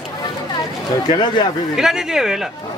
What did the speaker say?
केला दिया फिर? खिला दीजिए वेला।